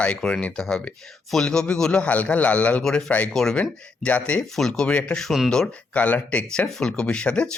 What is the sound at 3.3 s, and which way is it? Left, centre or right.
Speech, centre.